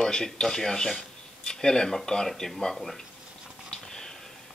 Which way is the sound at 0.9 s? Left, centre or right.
Left.